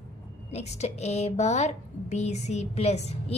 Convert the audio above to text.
Next A bar BC plus.